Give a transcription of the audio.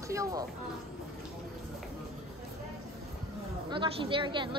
귀여워. Oh my gosh, she's there again. Look.